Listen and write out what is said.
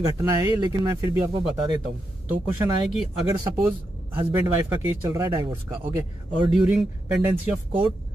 घटना है, लेकिन मैं फिर भी आपको बता देता हूँ। तो क्वेश्चन आया कि अगर suppose husband wife का केस चल रहा है डाइवोर्स का, ओके, और during pendency of court.